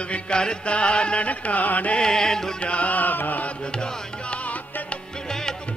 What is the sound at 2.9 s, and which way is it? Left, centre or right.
Chant, left.